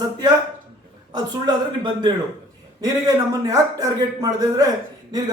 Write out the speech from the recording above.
ಸತ್ಯ, ಅದು ಸುಳ್ಳಾದರೆ ನೀನು ಬಂದೇಳು. ನಿನಗೆ ನಮ್ಮನ್ನು ಯಾಕೆ ಟಾರ್ಗೆಟ್ ಮಾಡಿದೆ ಅಂದರೆ ನಿನಗೆ.